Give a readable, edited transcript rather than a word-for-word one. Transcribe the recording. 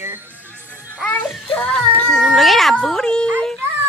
Look at that booty.